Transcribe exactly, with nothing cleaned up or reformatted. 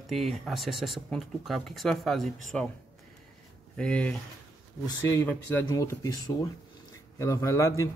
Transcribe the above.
Ter acesso a essa ponta do cabo. O que que você vai fazer, pessoal? É, você aí vai precisar de uma outra pessoa. Ela vai lá dentro.